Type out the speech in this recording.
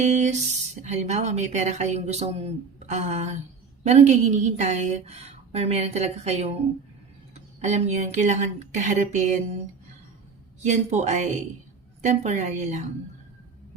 Halimbawa, may pera kayong gustong, meron kayong hinihintay, or meron talaga kayong, alam niyo yun, kailangan kaharapin, yan po ay temporary lang.